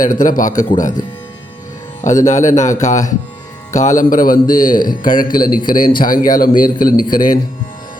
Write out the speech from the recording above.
இடத்துல பார்க்கக்கூடாது. அதனால நான் காலம்பரை வந்து கிழக்கில் நிற்கிறேன், சாயங்காலம் மேற்கில் நிற்கிறேன்.